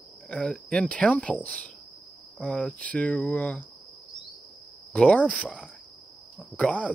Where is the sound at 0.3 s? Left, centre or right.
Centre.